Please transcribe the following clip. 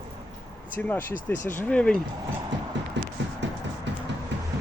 Ціна 6 тисяч гривень.